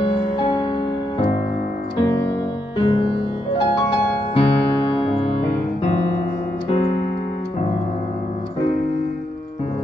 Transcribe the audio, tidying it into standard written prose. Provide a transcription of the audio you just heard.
(no speech)